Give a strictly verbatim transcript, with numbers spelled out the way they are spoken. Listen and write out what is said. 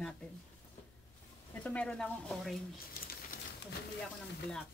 Natin. Ito meron akong orange. So, bumili ako ng black.